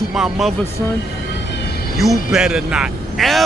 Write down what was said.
My mother, son, you better not ever.